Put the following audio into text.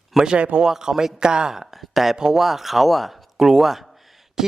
ไม่ใช่เพราะว่าเขาไม่กล้า แต่เพราะว่าเขาอ่ะกลัว